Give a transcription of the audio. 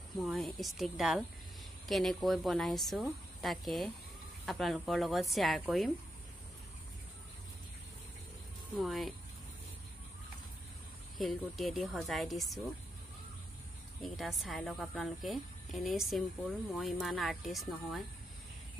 মই ষ্টিকডাল কেনেকৈ বনাইছোঁ তাকে আপোনালোকৰ লগত শ্বেয়াৰ কৰিম। মই শিলগুটিয়েদি সজাই দিছোঁ, এইকেইটা চাই লওক আপোনালোকে। এনেই চিম্পুল, মই ইমান আৰ্টিষ্ট নহয়।